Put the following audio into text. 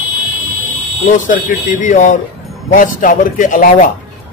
Close circuit TV और watch tower के अलावा।